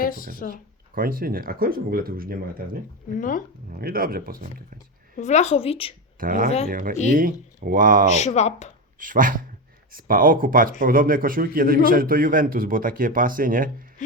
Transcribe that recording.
Jest co? Końcy nie. A końców w ogóle to już nie ma teraz, nie? No. No i dobrze, po co nam te końce? Vlahović. Tak, Juve i wow. Schwab. Szwa. Z Paoku, patrz, podobne koszulki, ja też myślałem, że to Juventus, bo takie pasy, nie?